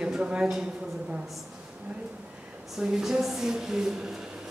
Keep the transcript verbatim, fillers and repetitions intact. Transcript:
Providing for the bust, right? So you just simply